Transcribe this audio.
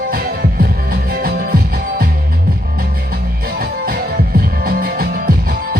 (no speech)